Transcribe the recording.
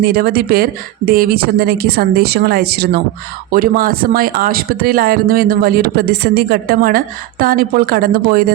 നിരവധി പേർ ദേവി ചന്ദനയ്ക്ക് സന്ദേശങ്ങൾ അയച്ചിരുന്നു. ഒരു മാസമായി ആശുപത്രിയിലായിരുന്നുവെന്നും വലിയൊരു പ്രതിസന്ധി ഘട്ടമാണ് താനിപ്പോൾ കടന്നുപോയത്.